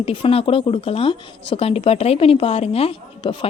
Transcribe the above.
டிஃபனாக கூட கொடுக்கலாம். ஸோ கண்டிப்பாக ட்ரை பண்ணி பாருங்கள். இப்போ.